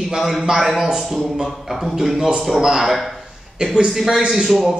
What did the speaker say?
Il Mare Nostrum, appunto il nostro mare, e questi paesi sono